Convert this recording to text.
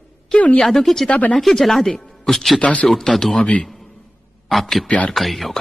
कि उन यादों की चिता बना के जला दे। उस चिता से उठता धुआं भी आपके प्यार का ही होगा।